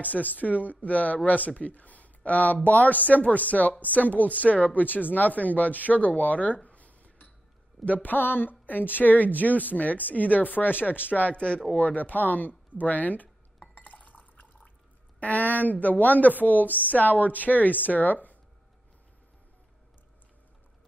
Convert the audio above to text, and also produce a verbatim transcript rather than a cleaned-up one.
Access to the recipe. Uh, bar simple, simple syrup, which is nothing but sugar water. The palm and cherry juice mix, either fresh extracted or the palm brand. And the wonderful sour cherry syrup.